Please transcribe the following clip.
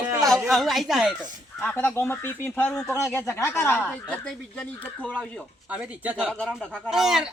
આવું આઈ જાય તો આખો તો ગામમાં પી પી ફરવું, કોકના ઘેર ઝઘડા કરાવવા. ઇજ્જત નહીં, બીજાની ઇજ્જત ખોવડાવશો. અમે તો ઇજ્જત ગરમ ગરમ ડખા કરાવો.